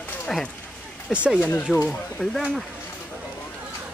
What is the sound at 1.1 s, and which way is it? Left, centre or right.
Speech, centre.